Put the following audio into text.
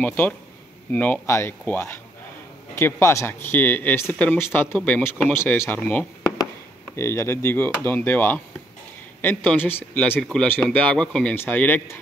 Motor no adecuada. ¿Qué pasa? Que este termostato, vemos cómo se desarmó. Ya les digo dónde va. Entonces la circulación de agua comienza directa.